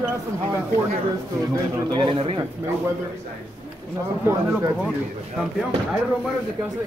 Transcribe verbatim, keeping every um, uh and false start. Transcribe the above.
How important it is to avenge your loss against Mayweather? How important is that to you? Campeón, hay rumores de que vas a